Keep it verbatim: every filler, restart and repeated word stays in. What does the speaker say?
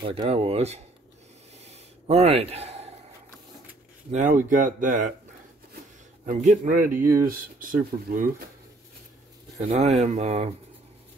Like I was. All right, now we got that. I'm getting ready to use super glue, and I am uh,